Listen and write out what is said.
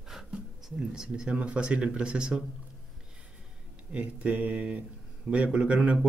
Se les sea más fácil el proceso. Voy a colocar una